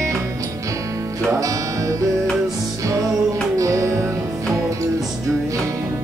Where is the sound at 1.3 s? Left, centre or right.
Right.